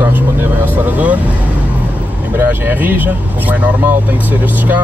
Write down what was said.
Está a responder bem ao acelerador. A embreagem é rija, como é normal, tem que ser estes carros.